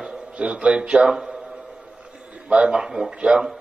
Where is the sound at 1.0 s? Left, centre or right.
Centre.